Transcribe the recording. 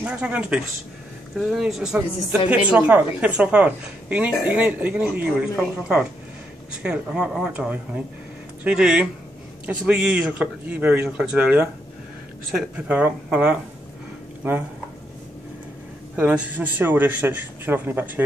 No, it's not going to be. Because it's like the pips rock hard. The pips rock hard. You can eat the yew, it's rock hard. It's scared. I might die, I think. So you do. This is the yew berries I collected earlier. Just take the pip out like that. No. Put them in some silver dish to kill off any bacteria.